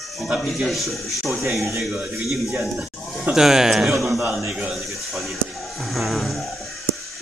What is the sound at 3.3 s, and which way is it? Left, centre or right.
Speech, centre.